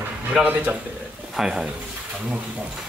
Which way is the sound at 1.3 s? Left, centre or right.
Centre.